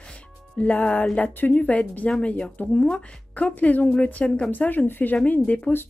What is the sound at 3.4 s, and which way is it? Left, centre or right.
Speech, left.